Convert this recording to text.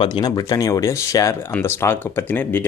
பார்த்தீங்கன்னா பிரிட்டானியாவுடைய ஷேர் அந்த ஸ்டாக்கை பற்றின டீட்டெயில்.